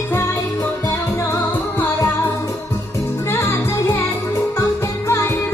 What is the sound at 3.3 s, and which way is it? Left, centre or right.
Music, left.